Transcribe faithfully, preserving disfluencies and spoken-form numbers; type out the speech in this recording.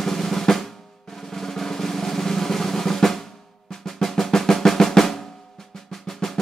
(no speech)